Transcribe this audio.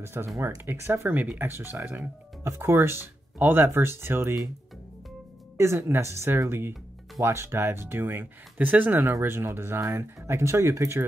This doesn't work, except for maybe exercising. Of course, all that versatility isn't necessarily Watchdives doing. This isn't an original design. I can show you a picture.